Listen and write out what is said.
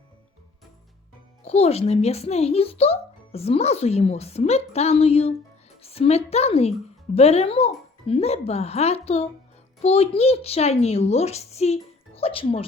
Кожне м'ясне гніздо змазуємо сметаною. Сметани беремо небагато, по одній чайній ложці, хоч можна.